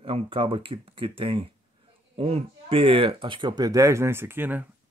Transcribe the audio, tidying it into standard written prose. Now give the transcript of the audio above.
É um cabo aqui que tem um P, acho que é o P10, né? Esse aqui, né?